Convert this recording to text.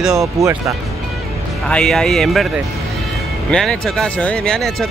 Puesta. Ahí, ahí, en verde. Me han hecho caso, ¿eh? Me han hecho